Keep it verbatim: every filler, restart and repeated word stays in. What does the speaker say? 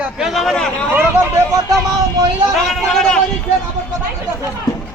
ওরকম বেপর্দা মা মহিলা রাস্তাঘাটে বেরিয়েছেন, আবার কথা বলতেছেন।